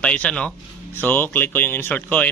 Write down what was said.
Monetize, ano? So, click ko yung insert coin.